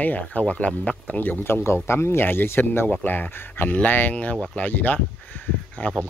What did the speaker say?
Hoặc là mình bắt tận dụng trong cầu tắm, nhà vệ sinh, hoặc là hành lang, hoặc là gì đó, phòng.